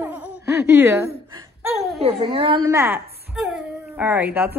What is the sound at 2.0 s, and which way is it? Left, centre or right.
Speech, centre.